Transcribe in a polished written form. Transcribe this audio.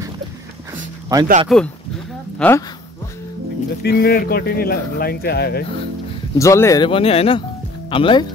होइन त आएको? 3 मिनट कट्यो नि, लाइन चाहिँ आयो है। जसले हेरे पनि होइन हामीलाई।